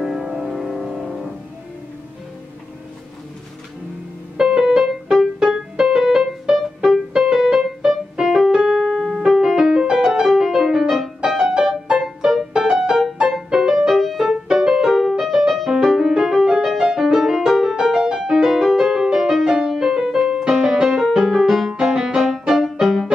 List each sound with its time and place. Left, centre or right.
0.0 s music: centre
4.4 s music: centre
13.8 s music: centre
18.9 s music: centre
19.1 s music: centre